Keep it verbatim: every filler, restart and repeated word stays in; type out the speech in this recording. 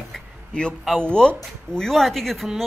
يبقى would و you هتيجي في النص.